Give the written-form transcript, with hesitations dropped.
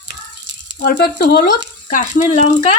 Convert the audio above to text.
অল্প একটু হলুদ, কাশ্মীর লঙ্কা।